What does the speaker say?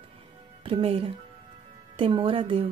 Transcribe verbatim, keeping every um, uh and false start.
Primeira, temor a Deus.